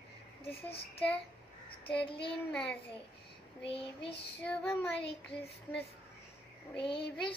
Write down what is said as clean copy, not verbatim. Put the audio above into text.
This is the Sterling Massey. We wish you a Merry Christmas. We wish.